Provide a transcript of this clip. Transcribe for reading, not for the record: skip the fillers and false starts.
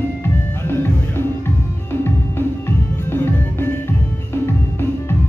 Hallelujah.